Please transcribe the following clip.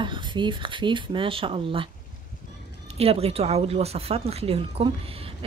خفيف خفيف ما شاء الله. الا بغيتو عاود الوصفات نخليه لكم.